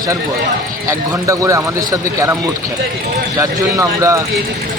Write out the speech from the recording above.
আসার পর 1 ঘন্টা করে আমাদের সাথে ক্যারাম বোর্ড খেলে, যার জন্য আমরা।